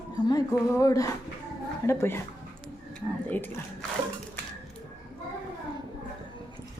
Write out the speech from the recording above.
My God, എവിടെ പോയി? ആ, ദേ ഇരിക്കുന്നു.